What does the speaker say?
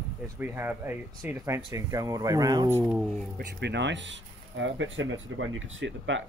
Is we have a cedar fencing going all the way around, which would be nice. A bit similar to the one you can see at the back.